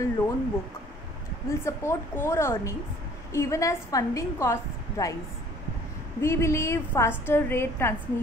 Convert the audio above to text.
Loan book will support core earnings even as funding costs rise. We believe faster rate transmission.